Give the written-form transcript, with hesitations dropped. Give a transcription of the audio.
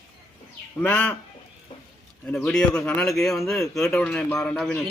இந்த வீடியோக்கள் சேனலுக்கே வந்து கேட்ட உடனே பாருண்டா.